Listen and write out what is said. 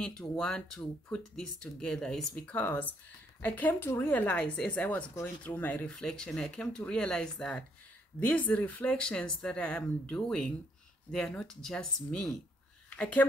To want to put this together is because I came to realize as I was going through my reflection, I came to realize that these reflections that I am doing, they are not just me. I came